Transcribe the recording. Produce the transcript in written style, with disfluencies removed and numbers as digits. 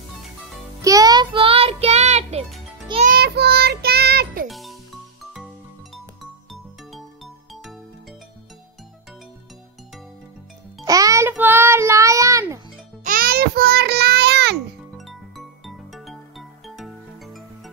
K for cat. K for cat. L for lion. L for lion.